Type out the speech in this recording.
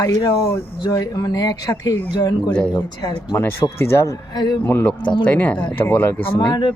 এরাও মানে একসাথেই জয়েন করে নিয়েছে আর কি। মানে শক্তি যার মূল্য তার, তাই না? এটা বলার কিছু নেই। আমার।